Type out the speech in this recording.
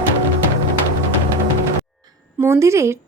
মন্দিরের।